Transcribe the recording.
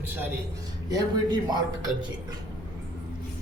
Sorry, APD mark கட்சி.